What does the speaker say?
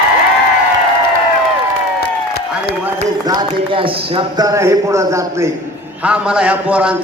आणि माझी जात एका शब्दानंही पुढे जात नाही. हा मला ह्या पोरांचा.